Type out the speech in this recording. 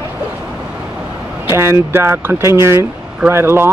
And continuing right along.